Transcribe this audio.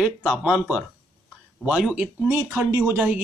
तापमान पर वायु इतनी ठंडी हो जाएगी।